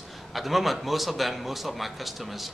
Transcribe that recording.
At the moment, most of my customers